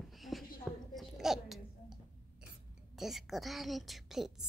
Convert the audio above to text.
Like, just go down in two plates.